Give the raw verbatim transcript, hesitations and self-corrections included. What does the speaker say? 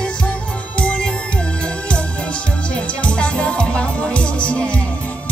谢谢江大哥红包福利，谢谢。